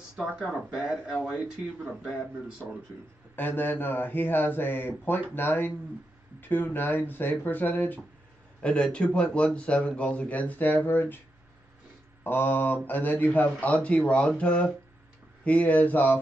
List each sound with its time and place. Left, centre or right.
0.1 s speech: centre
3.3 s speech: left
8.6 s speech: centre
12.2 s speech: left